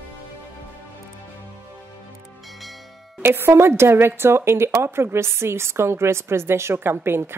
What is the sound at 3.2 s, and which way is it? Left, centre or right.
A woman's voice, right.